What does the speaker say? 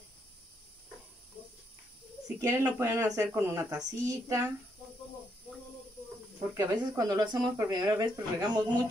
Si quieren lo pueden hacer con una tacita, porque a veces cuando lo hacemos por primera vez pues regamos mucho.